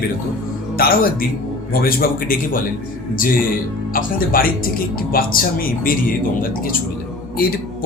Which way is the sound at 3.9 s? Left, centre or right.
Left.